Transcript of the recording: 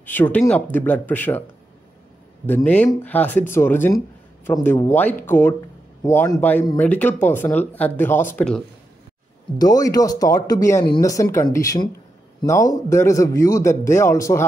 Shooting up the blood pressure. The name has its origin from the white coat worn by medical personnel at the hospital. Though it was thought to be an innocent condition, now there is a view that they also have